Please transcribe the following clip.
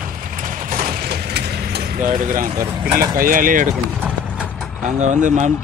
இதோ எடுக்கிறாங்க பாரு. பில்லை கையாலே எடுக்கணும். அங்கே வந்து மம்டி.